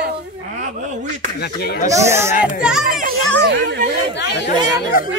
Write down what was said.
Ah, vos fuiste. La tía ya. La tía ya.